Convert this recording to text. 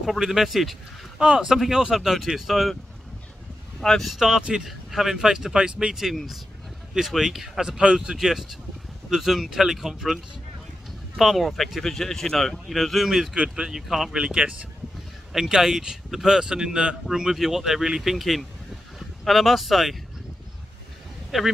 Probably the message. Something else I've noticed. So I've started having face-to-face meetings this week as opposed to just the Zoom teleconference. Far more effective, as you know. You know, Zoom is good, but you can't really guess and gauge the person in the room with you, what they're really thinking. And I must say, every